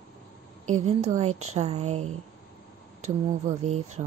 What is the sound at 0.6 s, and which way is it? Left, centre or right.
A woman's voice, right.